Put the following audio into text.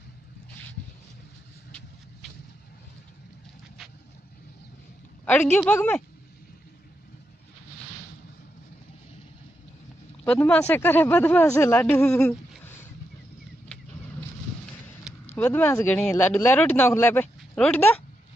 अड़ गयो पग में। बदमाश करे, बदमाश है लाडू, बदमाश घणी है लाडू। ले रोटी ना ले पे, रोटी दो।